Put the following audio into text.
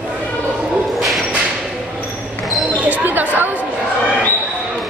Der spielt aus Außen.